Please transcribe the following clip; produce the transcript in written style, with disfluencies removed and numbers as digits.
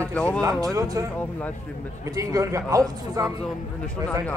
Ich glaube, heute ist auch ein Livestream mit. Mit denen gehören wir auch zusammen. So eine Stunde.